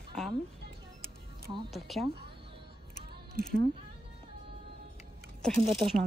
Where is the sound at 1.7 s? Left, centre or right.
Centre.